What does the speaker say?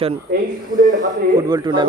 এই স্কুলের হাতে ফুটবল টুর্নামেন্ট।